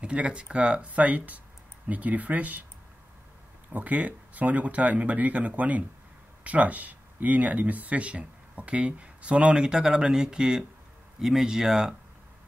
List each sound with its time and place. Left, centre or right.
0.0 s speech: right
3.7 s a man's voice: right; by 11.9 s centre